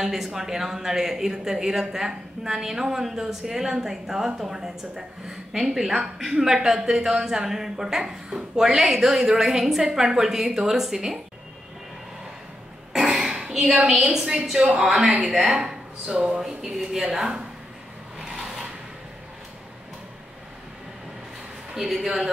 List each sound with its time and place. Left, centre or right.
0.0 s speech: centre
13.0 s a sound: centre
14.1 s speech: centre
16.3 s speech: centre
21.8 s speech: centre